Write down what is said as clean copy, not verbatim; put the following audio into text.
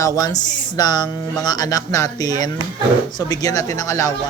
Allowance ng mga anak natin. So, bigyan natin ng allowance.